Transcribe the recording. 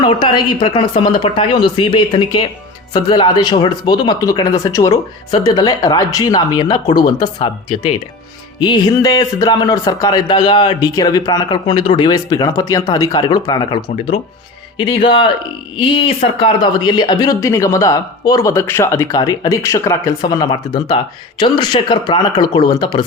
ಒಟ್ಟಾರೆಯಾಗಿ ಈ ಪ್ರಕರಣಕ್ಕೆ ಸಂಬಂಧಪಟ್ಟ ಹಾಗೆ ಒಂದು ಸಿಬಿಐ ತನಿಖೆ ಸದ್ಯದಲ್ಲೇ ಆದೇಶ ಹೊರಡಿಸಬಹುದು. ಮತ್ತೊಂದು ಕಡೆಯಿಂದ ಸಚಿವರು ಸದ್ಯದಲ್ಲೇ ರಾಜೀನಾಮೆಯನ್ನ ಕೊಡುವಂತ ಸಾಧ್ಯತೆ ಇದೆ. ಈ ಹಿಂದೆ ಸಿದ್ದರಾಮಯ್ಯನವರ ಸರ್ಕಾರ ಇದ್ದಾಗ ಡಿಕೆ ರವಿ ಪ್ರಾಣ ಕಳ್ಕೊಂಡಿದ್ರು, ಡಿವೈಎಸ್ಪಿ ಗಣಪತಿ ಅಂತ ಅಧಿಕಾರಿಗಳು ಪ್ರಾಣ ಕಳ್ಕೊಂಡಿದ್ರು. ಇದೀಗ ಈ ಸರ್ಕಾರದ ಅವಧಿಯಲ್ಲಿ ಅಭಿವೃದ್ಧಿ ನಿಗಮದ ಓರ್ವ ದಕ್ಷ ಅಧಿಕಾರಿ, ಅಧೀಕ್ಷಕರ ಕೆಲಸವನ್ನ ಮಾಡ್ತಿದ್ದಂಥ ಚಂದ್ರಶೇಖರ್ ಪ್ರಾಣ ಕಳ್ಕೊಳ್ಳುವಂಥ ಪರಿಸ್ಥಿತಿ.